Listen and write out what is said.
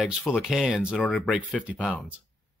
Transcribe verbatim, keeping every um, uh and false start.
Bags full of cans in order to break fifty pounds.